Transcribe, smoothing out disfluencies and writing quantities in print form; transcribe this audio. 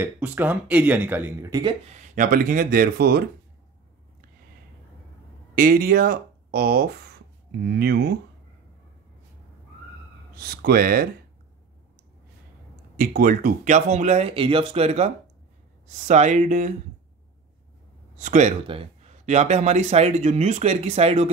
उसका हम एरिया निकालेंगे। ठीक है, यहाँ पर लिखेंगे therefore area of new square equal to, क्या फॉर्मूला है area of square का, साइड स्क्वायर होता है। तो यहाँ पे हमारी साइड जो न्यू स्क्वायर की साइड हो।